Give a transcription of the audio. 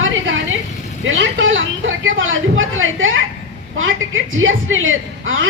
కానీ ఇలాంటి వాళ్ళందరికీ వాళ్ళ అధిపతులు అయితే వాటికి జిఎస్టీ లేదు. ఆ.